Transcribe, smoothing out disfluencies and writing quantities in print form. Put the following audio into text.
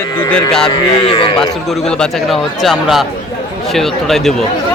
দুধের গাভী এবং বাছুর গরুগুলো বেচা কেনা হচ্ছে, আমরা সে তথ্যটাই দেবো।